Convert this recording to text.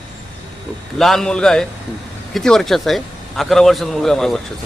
लहान मुलगा आहे. किती वर्षाचा आहे? 11 वर्षाचा मुलगा आहे माझा. वर्षाचा.